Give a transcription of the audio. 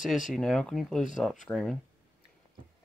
Sissy now. Can you please stop screaming?